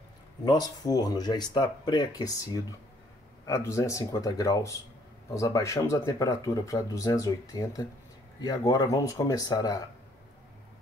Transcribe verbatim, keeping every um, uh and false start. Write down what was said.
Nosso forno já está pré-aquecido a duzentos e cinquenta graus. Nós abaixamos a temperatura para duzentos e oitenta e agora vamos começar a